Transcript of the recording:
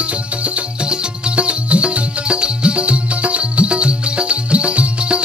(no speech)